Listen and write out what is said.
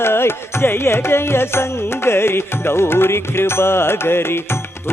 Jaya Jaya Sankari Gowri Kirubakari.